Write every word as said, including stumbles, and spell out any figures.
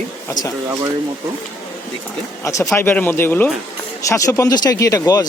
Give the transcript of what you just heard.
আচ্ছা, রাবারের মতো দেখতে। আচ্ছা, ফাইবারের মধ্যে এগুলো সাতশো পঞ্চাশ টাকা। কি এটা গজ?